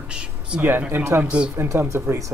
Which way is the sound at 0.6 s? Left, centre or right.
Right.